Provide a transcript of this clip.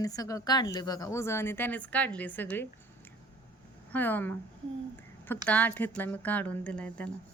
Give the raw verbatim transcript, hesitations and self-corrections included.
सगळं काढले बघा, उजळणी त्यानेच काढली सगळी. होय मामा, फक्त आठ घेतला मी काढून दिलाय त्याला.